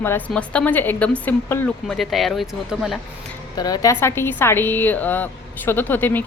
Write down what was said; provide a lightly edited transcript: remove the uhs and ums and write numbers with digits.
मला मस्त म्हणजे एकदम सिम्पल लुकमध्ये तयार व्हायचं होतं मला. तर त्यासाठी ही साडी शोधत होते मी.